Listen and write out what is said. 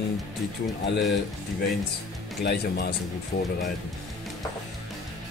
Die tun alle die Vanes gleichermaßen gut vorbereiten.